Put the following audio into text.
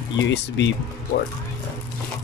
USB port.